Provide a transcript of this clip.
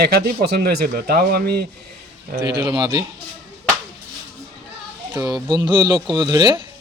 দেখাতেই পছন্দ হয়েছিল, তাও আমি। তো এটা হলো মাদি। তো বন্ধু লোক ধরে।